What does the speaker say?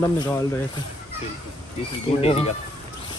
निकाल रहे थे। This is good area.